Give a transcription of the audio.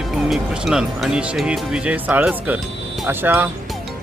उन्नीकृष्णन आणि शहीद विजय साळसकर अशा.